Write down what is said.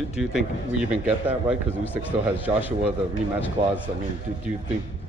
Do you think we even get that right? Because Usyk still has Joshua, the rematch clause. I mean, do you think?